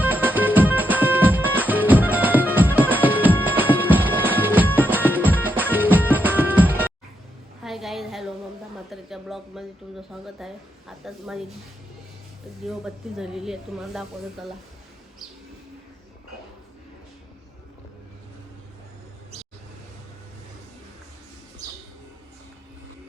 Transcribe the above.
Hi guys, hello, Mamata म्हात्रेच्या ब्लॉगमध्ये तुमचं स्वागत आहे. आताच माझी दिवबत्ती झालेली आहे, तुम्हाला दाखवतो, चला.